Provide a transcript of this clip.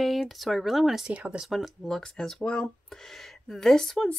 So I really want to see how this one looks as well. This one